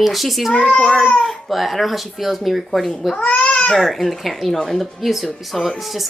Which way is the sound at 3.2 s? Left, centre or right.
Left.